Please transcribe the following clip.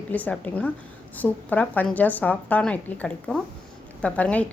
இட்லி சாப்பிட்டிங்கன்னா சூப்பராக பஞ்சாக சாஃப்டான இட்லி கிடைக்கும். இப்போ பாருங்கள்.